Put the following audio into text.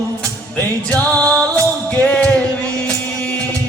သိကြလုံးခဲ့ပြီ။